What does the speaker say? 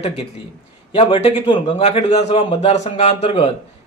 बैठक घेतली. या बैठकीतून गंगाखेड विधानसभा मतदारसंघाअंतर्गत.